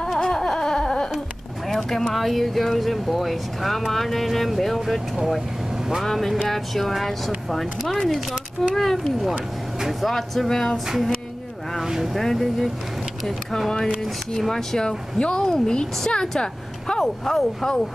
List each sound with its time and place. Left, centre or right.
0.0 s a sound: centre
1.7 s speech: centre
11.8 s speech: centre
12.1 s speech: centre; by 17.0 s left
17.2 s speech: centre